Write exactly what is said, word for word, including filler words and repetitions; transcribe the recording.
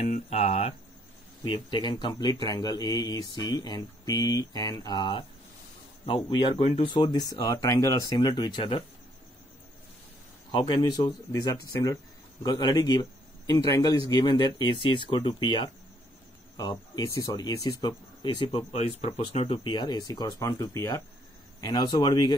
N R. We have taken complete triangle A E C and P N R. Now we are going to show this uh, triangle are similar to each other. How can we show these are similar? Because already given in triangle is given that A C is equal to P R. Uh, A C sorry A C is A C is proportional to P R. A C correspond to P R, and also what we